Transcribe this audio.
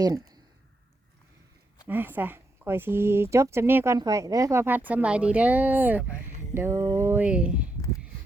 อ่ะซะข่อยสิจบจำนี้ก่อนข่อยเด้อพ่อพัดสำบายดีเด้อ โดย